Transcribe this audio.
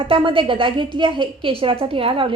हातामध्ये गदा घेतली आहे, केशराचा टिळा लावलेला.